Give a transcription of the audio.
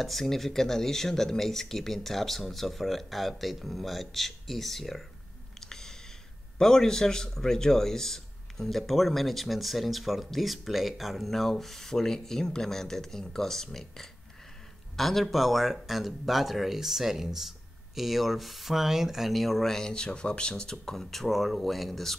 Significant addition that makes keeping tabs on software update much easier. Power users rejoice, the power management settings for display are now fully implemented in COSMIC. Under Power and Battery settings, you'll find a new range of options to control when the